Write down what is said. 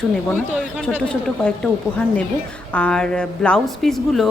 নেব না, ছোট্ট ছোট্ট কয়েকটা উপহার নেব। আর ব্লাউজ পিসগুলো।